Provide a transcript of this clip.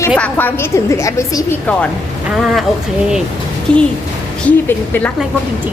พี่ฝากความคิดถึงถึงแอดวิซี่พี่ก่อน โอเค พี่เป็นรักแรกพบจริงๆ.